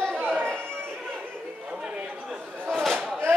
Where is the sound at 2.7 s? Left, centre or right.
Centre.